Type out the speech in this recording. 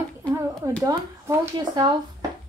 Don't hold yourself.